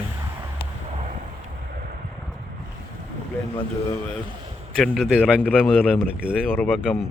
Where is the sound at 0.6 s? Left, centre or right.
Left.